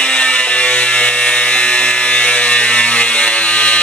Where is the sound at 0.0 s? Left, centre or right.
Left.